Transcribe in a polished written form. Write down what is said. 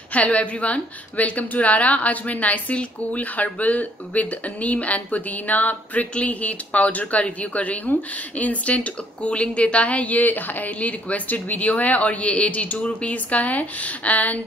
Hello everyone, welcome to Rara. आज मैं Nycil cool herbal with neem and pudina prickly heat powder का review कर रही हूँ। इंस्टेंट कूलिंग देता है। ये highly requested video है और ये 82 रुपीज़ का है। एंड